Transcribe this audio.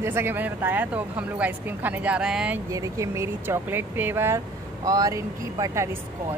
जैसा कि मैंने बताया, तो अब हम लोग आइसक्रीम खाने जा रहे हैं। ये देखिए मेरी चॉकलेट फ्लेवर और इनकी बटर स्कॉच।